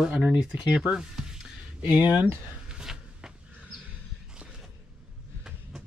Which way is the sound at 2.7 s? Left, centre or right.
Centre.